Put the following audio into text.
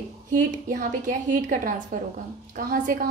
Heat यहाँ पे क्या है, हीट का ट्रांसफ़र होगा, कहाँ से कहाँ?